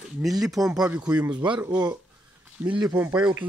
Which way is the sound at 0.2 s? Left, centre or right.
Centre.